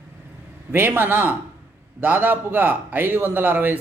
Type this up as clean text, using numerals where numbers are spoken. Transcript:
వేమన దాదాపుగా 560.